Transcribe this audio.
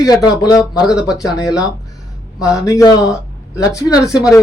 கேட்டால் போல் மரகத பச்சை அணையலாம். நீங்கள் லட்சுமி நரசிம்மரை.